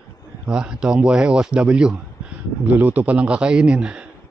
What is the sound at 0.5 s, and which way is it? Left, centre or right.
Speech, centre.